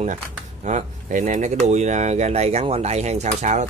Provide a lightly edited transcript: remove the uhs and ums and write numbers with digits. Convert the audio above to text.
Nè. Đó, thì anh em lấy cái đuôi ra đây gắn qua đây hay sao sao đó.